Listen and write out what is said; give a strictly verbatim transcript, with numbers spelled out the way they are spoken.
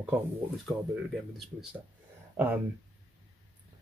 I can't walk this car boot again with this blister. Um,